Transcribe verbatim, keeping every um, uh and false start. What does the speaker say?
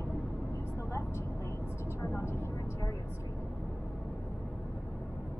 Use the left two lanes to turn onto Hurontario Street.